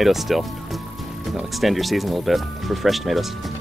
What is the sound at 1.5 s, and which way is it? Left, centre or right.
Speech, centre.